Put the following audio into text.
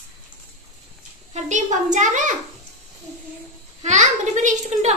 Hardi bam ja re? Ha, bari bari istu kyndong.